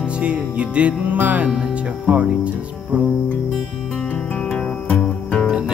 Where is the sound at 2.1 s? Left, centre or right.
Right.